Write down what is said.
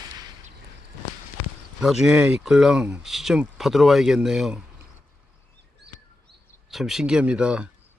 나중에 이끌랑 씨 좀 받으러 와야겠네요. 참 신기합니다.